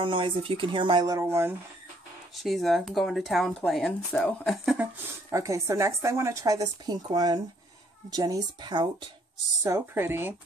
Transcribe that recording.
Noise if you can hear my little one. She's going to town playing, so. Okay, so next I want to try this pink one, Jenny's Pout. So pretty.